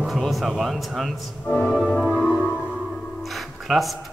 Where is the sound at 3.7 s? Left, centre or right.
Centre.